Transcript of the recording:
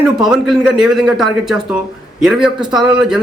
నువ్వు పవన్ కళ్యాణ్ గారిని ఏ విధంగా టార్గెట్ చేస్తావు? 21 స్థానాల్లో.